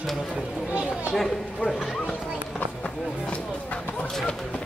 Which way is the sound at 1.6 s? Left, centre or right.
Left.